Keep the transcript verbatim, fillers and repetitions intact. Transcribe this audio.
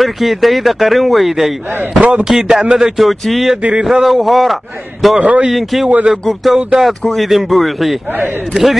Cirkii dayda qarin weyday, roobkii da'mada joojiyiyo dirirradow hoora, dooxooyinkii wada gubtow daadku idin buuxi.